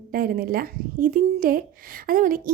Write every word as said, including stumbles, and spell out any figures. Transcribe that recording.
ഉണ്ടായിരുന്നില്ല. ഇതിന്റെ അതേപോലെ.